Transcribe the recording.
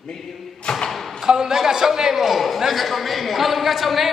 Medium. Call him, that got your name on it. That got your name on it. Call him, got your name.